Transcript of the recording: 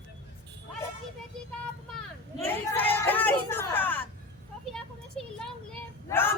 Bharat की बेटी का अपमान नहीं सहेगा Hindustan. Sofiya Qureshi long live.